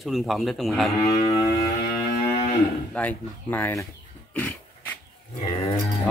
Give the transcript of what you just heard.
Số điện thoại để trong màn hình. Đây, mai nè.